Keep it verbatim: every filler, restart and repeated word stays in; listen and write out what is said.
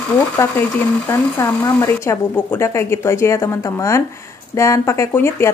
Bubuk, pakai jinten sama merica bubuk. Udah kayak gitu aja ya teman-teman. Dan pakai kunyit ya.